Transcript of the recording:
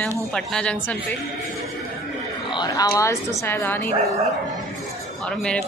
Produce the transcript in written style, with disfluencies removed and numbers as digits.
मैं हूँ पटना जंक्शन पे और आवाज़ तो शायद आ नहीं रही होगी। और मेरे